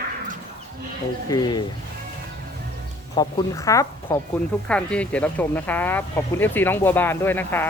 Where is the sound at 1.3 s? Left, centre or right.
Centre.